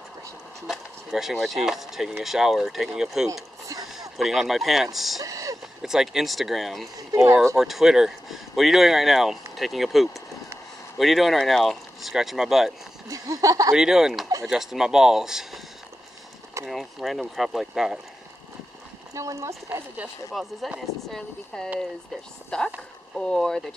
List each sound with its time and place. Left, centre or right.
0.7 s speech: centre
5.2 s a sound: right
5.8 s speech: centre
13.1 s speech: right
13.7 s speech: centre
16.6 s speech: centre
19.1 s speech: right
20.3 s speech: centre
21.5 s speech: centre